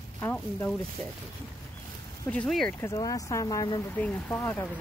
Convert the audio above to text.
I don't notice it, which is weird because the last time I remember being in fog, I was